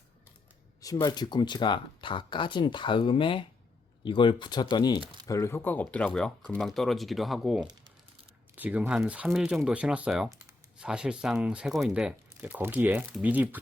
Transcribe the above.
신발 뒤꿈치가 다 까진 다음에 이걸 붙였더니 별로 효과가 없더라고요. 금방 떨어지기도 하고 지금 한 3일 정도 신었어요. 사실상 새 거인데 거기에 미리